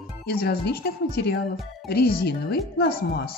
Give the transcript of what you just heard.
из различных материалов – резиновой, пластмассовой.